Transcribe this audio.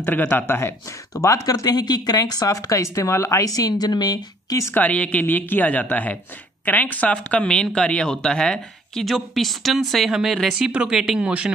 अंतर्गत आता है। तो बात करते हैं कि क्रैंकशाफ्ट का इस्तेमाल आईसी इंजन में किस कार्य के लिए किया जाता है। क्रैंकशाफ्ट का मेन कार्य होता है कि जो पिस्टन से हमें रेसिप्रोकेटिंग मोशन